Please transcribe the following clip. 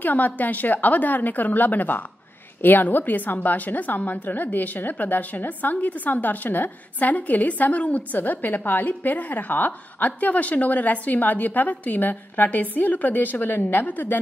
අමාත්‍යාංශ අවධාරණය කරනු ලබනවා. ඒ අනුව ප්‍රිය සංභාෂණ, සම්මන්ත්‍රණ, දේශන, ප්‍රදර්ශන, සංගීත සංදර්ශන, සැනකෙලි, සැමරුම් උත්සව, පෙළපාලි, පෙරහැර හා අත්‍යවශ්‍ය නොවන රැස්වීම ආදිය පැවැත්වීම රටේ සියලු ප්‍රදේශවල නැවත.